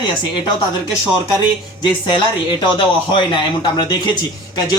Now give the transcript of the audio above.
আছে, এটাও তাদেরকে সরকারি যে স্যালারি এটাও দেওয়া হয় না, এমনটা আমরা দেখেছি। কাজে।